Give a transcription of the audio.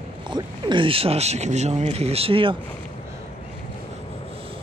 Qui i sassi che bisogna mica che sia.